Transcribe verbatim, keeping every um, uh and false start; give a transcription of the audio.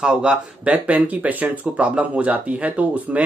होगा back pain की patients को प्रॉब्लम हो जाती है तो उसमें।